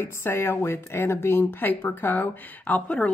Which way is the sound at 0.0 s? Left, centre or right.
Left.